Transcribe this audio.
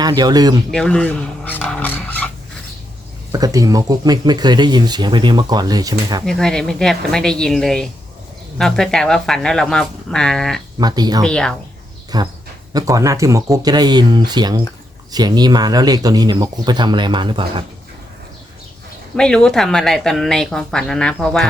เดี๋ยวลืม เดี๋ยวลืม ปกติหมอกุ๊กไม่เคยได้ยินเสียงแบบนี้มาก่อนเลยใช่ไหมครับ ไม่ค่อยได้ไม่แทบจะไม่ได้ยินเลย นอกจากว่าฝันแล้วเรามา มาตีเอา ตีเอา ครับ แล้วก่อนหน้าที่หมอกุ๊กจะได้ยินเสียงนี้มาแล้วเลขตัวนี้เนี่ยหมอกุ๊กไปทำอะไรมาหรือเปล่าครับ ไม่รู้ทำอะไรตอนในความฝันนะเพราะว่า